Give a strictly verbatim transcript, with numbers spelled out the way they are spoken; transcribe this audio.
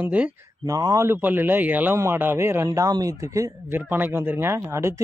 வந்து நாலு பல்லில் இளம் மாடாவே ரெண்டாம் ஈத்துக்கு விற்பனைக்கு வந்துருங்க. அடுத்து.